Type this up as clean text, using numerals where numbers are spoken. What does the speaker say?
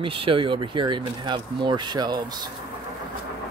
Let me show you over here, I even have more shelves.